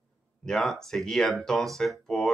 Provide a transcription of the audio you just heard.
¿Ya? Se guía entonces por